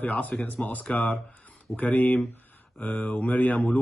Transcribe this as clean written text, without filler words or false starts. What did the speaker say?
في عاصفة كان اسمها أوسكار وكريم ومريم.